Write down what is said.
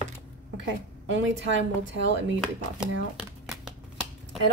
Okay, only time will tell, immediately popping out.